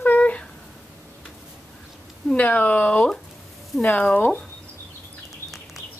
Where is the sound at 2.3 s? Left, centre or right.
Left.